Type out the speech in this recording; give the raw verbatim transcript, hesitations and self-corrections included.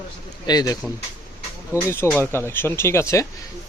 এই দেখুন, খুবই সোবার কালেকশন, ঠিক আছে।